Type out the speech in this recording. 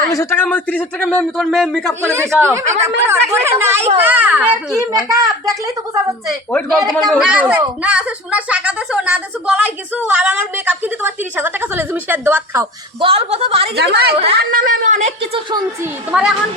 40,000 টাকার মধ্যে 30,000 টাকা মেয়ে, তোমার মেয়ে মেকআপ করে, মেকআপ। আমার মেয়ের দেখলেই তো বুঝবো। নায়িকা। মেয়ের কি মেকআপ দেখলেই তো বোঝা যাচ্ছে। ওয়েট কর, তোমার মেয়ে ওয়েট না আছে, না আছে সোনার শাখা দেছো, না দেছো গলায় কিছু, আর আমার মেকআপ কিন্তু তোমার 30,000 টাকা চলে, তুমি সেদ্ধ ভাত খাও। গল্প তো বাড়ি যেতে পারো, হ্যাঁ? জামাই, তোমার নামে আমি অনেক কিছু শুনছি, তোমার এখন।